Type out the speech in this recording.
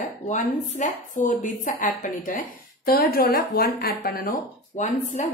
ஒன்ஸ்ல 4 பீட்ஸை add பண்ணிட்டேன். Third ரோல 1 add பண்ணணும். ஒன்ஸ்ல.